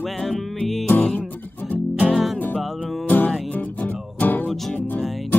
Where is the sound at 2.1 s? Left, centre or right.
Centre.